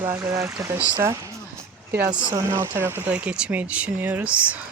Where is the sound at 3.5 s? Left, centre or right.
Right.